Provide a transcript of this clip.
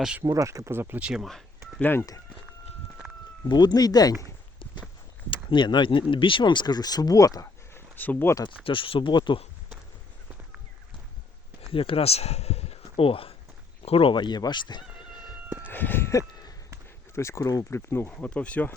Аж мурашки поза плечима. Гляньте. Будний день. Ні, навіть не більше вам скажу, субота. Субота, це ж в суботу. Якраз. О, корова є, бачите? Хтось корову припнув. Ото все.